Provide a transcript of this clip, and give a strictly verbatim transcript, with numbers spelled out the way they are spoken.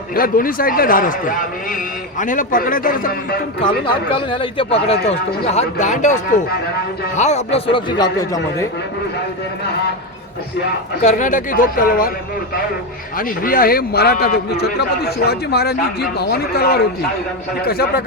ह्याला दोन्ही साईडला धार असते आणि ह्याला पकडायचा कसं, इथून घालून हात घालून ह्याला इथे पकडायचा असतो. म्हणजे हा दांड असतो, हा आपला सुरक्षित राहतो याच्यामध्ये. कर्नाटकी धोप तलवार आणि ही आहे मराठा धोप. म्हणजे छत्रपती शिवाजी महाराजांची जी भवानी तलवार होती ती कशा प्रकारे.